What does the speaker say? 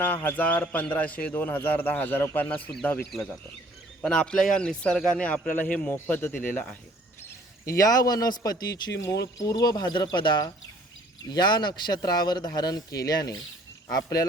1000, 1500, 2000, 10,000 रुपयांना सुद्धा विकलं जातं. पण आपल्या या निसर्गाने आपल्याला हे मोफत दिलेलं आहे. या वनस्पतीची मूळ पूर्व भाद्रपदा या नक्षत्रावर धारण केल्याने आपल्याला.